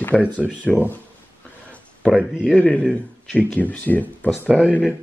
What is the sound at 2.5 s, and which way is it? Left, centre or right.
Speech, centre.